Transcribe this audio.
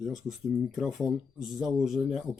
W związku z tym mikrofon z założenia.